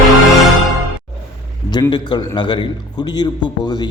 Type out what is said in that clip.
திண்டுக்கல் நகரில் குடியிருப்பு பகுதியில்.